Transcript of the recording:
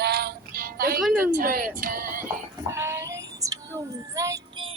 왜 걸렸는데 좀.